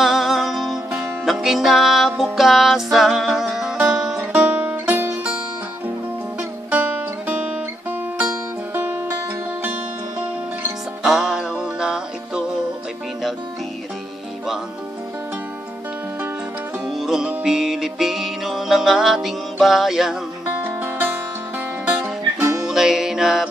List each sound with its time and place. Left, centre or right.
0.0 s music: centre
4.2 s music: right
6.7 s music: centre
11.0 s music: centre
16.9 s music: centre
20.4 s music: right
22.7 s music: centre